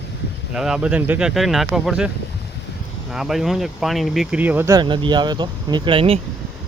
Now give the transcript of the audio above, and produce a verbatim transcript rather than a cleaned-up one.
એટલે હવે આ બધાને ભેગા કરીને હાંકવા પડશે. આ બાજુ શું છે કે પાણીની બીકરી વધારે, નદી આવે તો નીકળાય નહીં.